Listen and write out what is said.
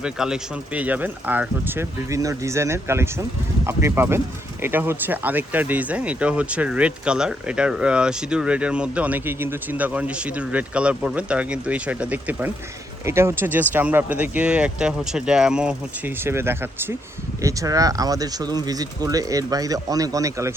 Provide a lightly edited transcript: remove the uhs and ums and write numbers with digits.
Collection পেয়ে যাবেন। আর হচ্ছে বিভিন্ন ডিজাইনের কালেকশন আপনি পাবেন। এটা হচ্ছে আরেকটা ডিজাইন, এটা হচ্ছে রেড কালার। এটার সিঁদুর রেডের মধ্যে অনেকেই কিন্তু চিন্তা করেন যে সিঁদুর রেড কালার পরবেন, তারা কিন্তু এই শাড়িটা দেখতে পারেন। এটা হচ্ছে জাস্ট আমরা আপনাদেরকে একটা হচ্ছে ডেমো হচ্ছে হিসেবে দেখাচ্ছি। এছাড়া আমাদের শোরুম ভিজিট করলে এর বাইরে অনেক অনেক কালেকশন।